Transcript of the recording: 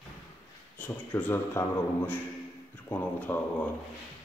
Çox gözəl təmir olunmuş bir qonaq otağı var.